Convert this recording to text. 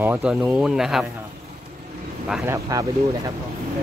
อ๋อตัวนู้นนะครับ ใช่ครับ ไปนะครับพาไปดูนะครับ